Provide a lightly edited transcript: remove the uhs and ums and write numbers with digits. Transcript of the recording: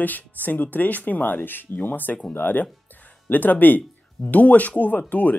Sendo 3 primárias e uma secundária. Letra B, duas curvaturas.